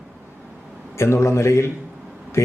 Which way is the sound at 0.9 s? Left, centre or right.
Left.